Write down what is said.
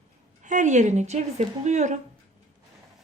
Her yerini cevize buluyorum.